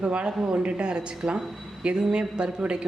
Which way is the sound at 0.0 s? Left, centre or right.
Right.